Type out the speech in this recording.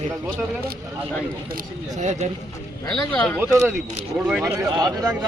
పోతుంది కదా, పోతుంది అది. ఇప్పుడు రోడ్ వైండింగ్.